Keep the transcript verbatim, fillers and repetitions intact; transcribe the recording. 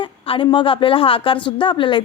आणि मग आपल्याला हा आकारसुद्धा आपल्याला.